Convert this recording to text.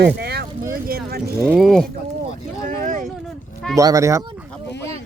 แล้วมื้อเย็นวันนี้ โอ้ ดูกินเลย พี่บอยสวัสดีครับ ครับผม